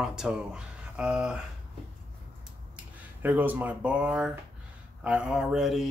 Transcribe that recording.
Pronto. Here goes my bar. I already